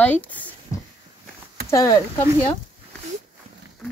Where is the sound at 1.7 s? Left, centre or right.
Centre.